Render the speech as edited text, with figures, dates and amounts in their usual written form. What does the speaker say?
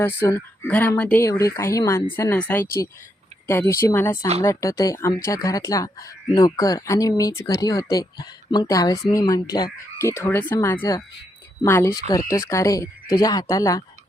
असून घरामध्ये एवढी काही माणसं नसायची. त्या दिवशी मला चांगलं आठवतं आहे, आमच्या घरातला नोकर आणि मीच घरी होते. मग त्यावेळेस मी म्हटलं की थोडंसं माझं मालिश करतोस का रे, तुझ्या हाताला.